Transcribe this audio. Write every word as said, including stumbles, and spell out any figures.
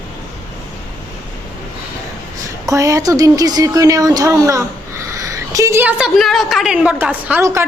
কয় এতদিন কিছুই কই না, এখন ছাড়ুম না। কি কি আছে আপনারও কাটেন বট গাছ আরো কাটেন।